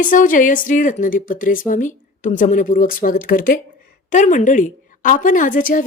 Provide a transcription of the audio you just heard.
सौ जयश्री रत्नदीप पत्रे स्वामी तुमचं मनपूर्वक स्वागत करते. तर मंडळी, आपण आजच्या